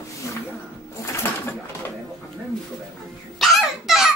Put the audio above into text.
Já. Meruňkového.